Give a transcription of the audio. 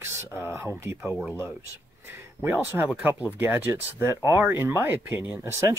Home Depot, or Lowe's. We also have a couple of gadgets that are, in my opinion, essential.